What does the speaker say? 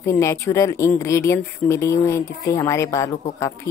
Natural ingredients मिले हुए हैं जिससे हमारे बालों को काफ़ी।